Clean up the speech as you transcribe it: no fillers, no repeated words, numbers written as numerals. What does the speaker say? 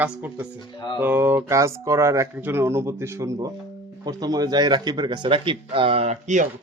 কাজ করতেছে, তো কাজ করার এক একজনের অনুভূতি শুনবো। প্রথমে যাই রাকিবের কাছে। রাকিব, কি?